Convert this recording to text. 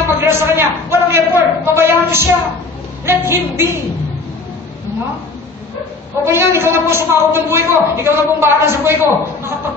Mag-rest sa Kanya. Walang effort. Pabayaan mo siya. Let Him be. Ano? O kaya, ikaw na po sumakop ng buhay ko. Ikaw na pong bahala sa buhay ko. Makapag